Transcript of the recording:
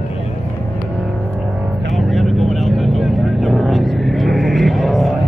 Kyle Rieta going out to number 8.